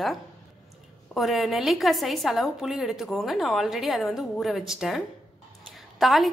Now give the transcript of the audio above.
ஒரு நெல்லிக்காய் சைஸ் அளவு புளி எடுத்துக்கோங்க. நான் ஆல்ரெடி அதை வந்து ஊற வச்சிட்டேன். தாளி.